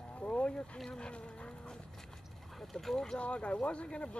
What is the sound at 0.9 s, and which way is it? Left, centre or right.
Speech, left.